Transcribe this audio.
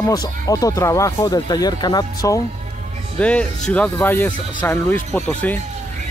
Otro trabajo del taller Canat Sound de Ciudad Valles, San Luis Potosí.